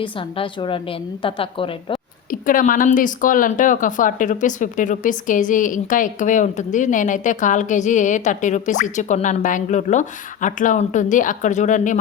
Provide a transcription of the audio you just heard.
అంట. చూడండి ఎంత తక్కువ రేటు. ఇక్కడ మనం తీసుకోవాలంటే ఒక 40 rupees, 50 rupees KG, ఇంకా ఎక్కువే ఉంటుంది. నేనైతే call KG 30 rupees ఇచ్చి కొన్నాను బెంగళూరులో, అట్లా ఉంటుంది. అక్కడ చూడండి.